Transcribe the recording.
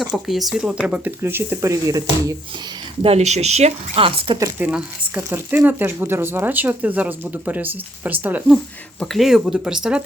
Поки є світло, треба підключити, перевірити її. Далі що ще? А, скатертина. Скатертина теж буду розворачувати. Зараз буду переставляти. Ну, поклею, буду переставляти.